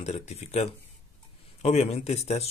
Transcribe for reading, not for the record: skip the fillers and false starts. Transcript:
Rectificado. Obviamente está.